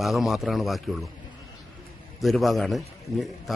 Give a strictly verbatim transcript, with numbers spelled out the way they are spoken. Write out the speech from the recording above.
ഭാഗം മാത്രമാണ് ബാക്കിയുള്ളൂ. ഇതൊരു ഭാഗമാണ്. ഇനി.